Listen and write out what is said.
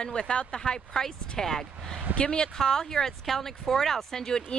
Without the high price tag. Give me a call here at Skalnek Ford. I'll send you an